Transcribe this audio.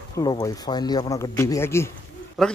लो भाई, फाइनली अपना गड्डी भी आगी। रख।